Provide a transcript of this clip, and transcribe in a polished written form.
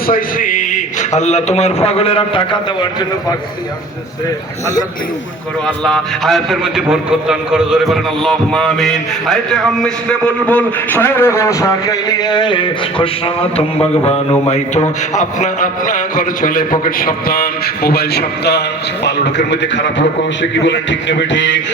চাইছি, আল্লাহ তোমার পাগলেরা টাকা দেওয়ার জন্য পাগল আসতেছে। আল্লাহ তুমি কবুল করো, আল্লাহ হায়াতের মধ্যে বরকত দান করো। জোরে বলেন আল্লাহুম্মা আমিন। আয়াতে হাম মিসলে বুলবুল শহর গোসা কে লিয়ে খুশনামা তুম ভগবান মাইতো আপনা আপনা ঘর চলে। পকেট সাবধান, মোবাইল সাবধান, ভালো লোকের মধ্যে খারাপ লোক আসে, কি বলেন ঠিক নেবে ঠিক?